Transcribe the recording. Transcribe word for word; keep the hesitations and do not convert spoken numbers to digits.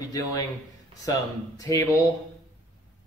Be doing some table